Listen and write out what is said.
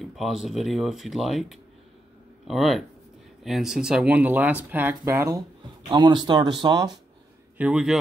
You can pause the video if you'd like. All right, and since I won the last pack battle, I'm going to start us off. Here we go.